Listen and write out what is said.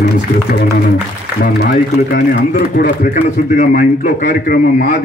నమస్కరిస్తా ఉన్నాను. మా నాయకులు కానీ అందరూ కూడా త్రికరణ శుద్ధిగా మా ఇంట్లో కార్యక్రమం మా.